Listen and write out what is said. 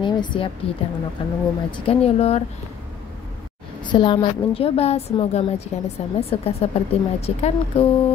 Ini wis siap dihidangkan, nunggu majikan ya, Lur. Selamat mencoba, semoga majikan sama suka seperti majikanku.